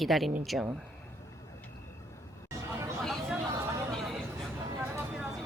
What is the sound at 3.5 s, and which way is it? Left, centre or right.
Chatter, right.